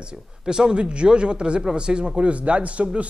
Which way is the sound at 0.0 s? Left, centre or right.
Right.